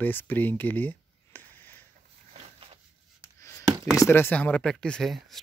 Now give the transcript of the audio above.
Spraying के लिए। तो इस तरह से हमारा प्रैक्टिस है।